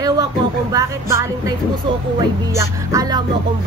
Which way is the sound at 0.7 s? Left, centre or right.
Centre.